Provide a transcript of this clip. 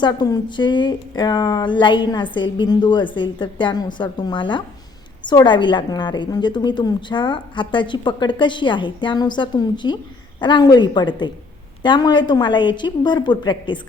तुमचे लाईन असेल, बिंदू असेल तर त्यानुसार तुम्हाला सोडावी लागणार आहे. म्हणजे तुम्ही तुमच्या हाताची पकड कशी आहे त्यानुसार तुमची रांगोळी पडते. त्यामुळे तुम्हाला याची भरपूर प्रॅक्टिस.